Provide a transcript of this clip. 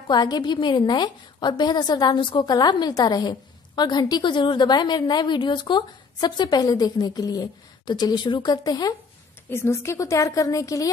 आपको आगे भी मेरे नए और बेहद असरदार नुस्खों का लाभ मिलता रहे। और घंटी को जरूर दबाएं मेरे नए वीडियोस को सबसे पहले देखने के लिए। तो चलिए शुरू करते हैं। इस नुस्खे को तैयार करने के लिए।